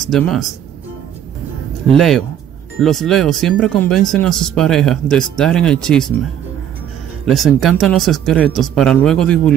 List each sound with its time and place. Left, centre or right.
0.0 s speech: centre
1.9 s speech: centre
7.2 s speech: centre